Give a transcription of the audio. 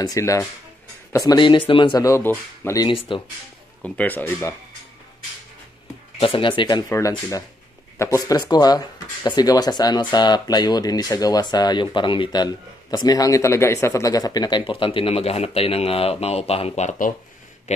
Sila. Tapos malinis naman sa loob, oh. Malinis to compare sa iba. Tapos hanggang second floor lang sila. Tapos presko ha, kasi gawa siya sa ano, sa plywood, hindi siya gawa sa yung parang metal. Tapos may hangin talaga, isa talaga sa pinaka-importante na maghahanap tayo ng maupahang kwarto.